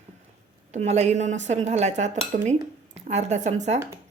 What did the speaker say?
तुम्हाला इनो नसेल घालायचा तर तुम्ही अर्धा चमचा.